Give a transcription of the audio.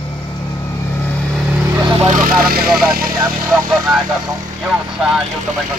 त्यसो भएको कारणले गर्दाखेरि हामी श्रम गर्न आएका छौँ। यो उत्साह, यो तपाईँको।